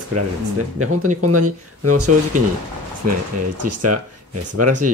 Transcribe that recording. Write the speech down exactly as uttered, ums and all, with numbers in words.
作られるんですね。で、本当にこんなにあの正直にですね、えー、一致した、えー、素晴らしい。